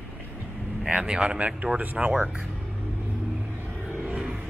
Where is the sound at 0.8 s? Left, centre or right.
Right.